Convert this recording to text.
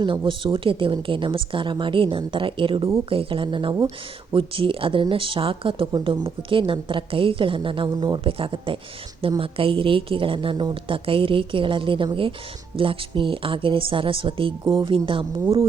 ನಾವು ಸೂರ್ಯ ದೇವನಿಗೆ ನಮಸ್ಕಾರ ಮಾಡಿ ನಂತರ ಎರಡೂ ಕೈಗಳನ್ನು ನಾವು ಉಜ್ಜಿ ಅದನ್ನು ಶಾಖ ತಗೊಂಡು ಮುಖಕ್ಕೆ ನಂತರ ಕೈಗಳನ್ನು ನಾವು ನೋಡಬೇಕಾಗತ್ತೆ. ನಮ್ಮ ಕೈ ರೇಖೆಗಳನ್ನು ನೋಡ್ತಾ ಕೈ ರೇಖೆಗಳಲ್ಲಿ ನಮಗೆ ಲಕ್ಷ್ಮಿ ಹಾಗೆಯೇ ಸರಸ್ವತಿ, ಗೋವಿಂದ ಮೂರು.